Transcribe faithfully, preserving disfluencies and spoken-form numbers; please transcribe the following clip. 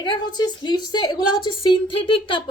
এটার হচ্ছে স্লিভসে, এগুলো হচ্ছে সিনথেটিক কাপড়।